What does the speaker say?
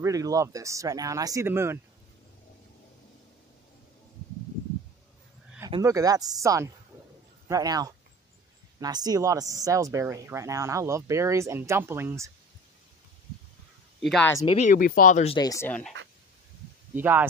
Really love this right now, and I see the moon. And look at that sun right now. And I see a lot of Salisbury right now, and I love berries and dumplings. You guys, maybe it'll be Father's Day soon. You guys.